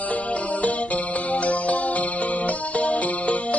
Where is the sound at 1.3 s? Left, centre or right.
Left.